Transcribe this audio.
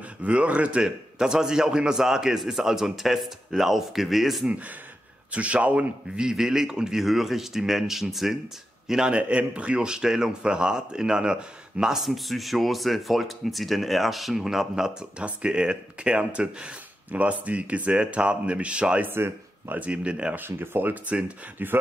Würde. Das, was ich auch immer sage, es ist also ein Testlauf gewesen, zu schauen, wie willig und wie hörig die Menschen sind. In einer Embryostellung verharrt, in einer Massenpsychose folgten sie den Ärschen und haben das geerntet, was die gesät haben, nämlich Scheiße, weil sie eben den Ärschen gefolgt sind. Die